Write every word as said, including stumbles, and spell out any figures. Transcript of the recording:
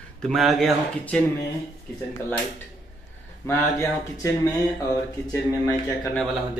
तो मैं आ गया हूँ किचन में, किचन का लाइट, मैं आ गया हूँ किचन में और किचन में मैं क्या करने वाला हूँ।